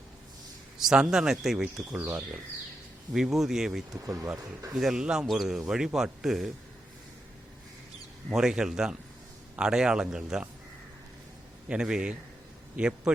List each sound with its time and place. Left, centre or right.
0.8 s speech: centre
3.1 s a man's voice: centre
3.9 s speech: right
4.7 s a man's voice: centre
8.3 s speech: centre
11.7 s a man's voice: centre